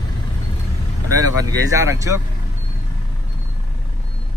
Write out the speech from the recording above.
Ở đây là phần ghế da đằng trước.